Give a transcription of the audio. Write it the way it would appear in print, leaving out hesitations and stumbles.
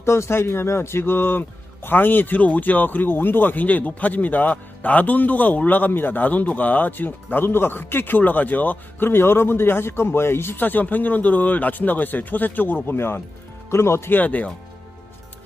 어떤 스타일이냐면 지금 광이 들어오죠. 그리고 온도가 굉장히 높아집니다. 낮온도가 올라갑니다. 낮온도가 지금 낮온도가 급격히 올라가죠. 그러면 여러분들이 하실 건 뭐예요? 24시간 평균 온도를 낮춘다고 했어요. 초세 쪽으로 보면. 그러면 어떻게 해야 돼요?